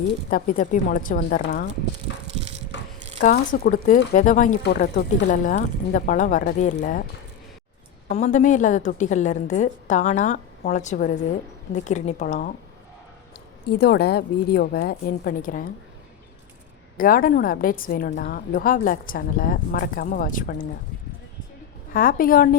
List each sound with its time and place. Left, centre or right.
0.3 s a woman's voice: left
2.1 s bicycle: left
2.7 s a sound: left
3.2 s a woman's voice: left
8.0 s a woman's voice: left
13.7 s a woman's voice: left
17.0 s a woman's voice: left
21.9 s a woman's voice: left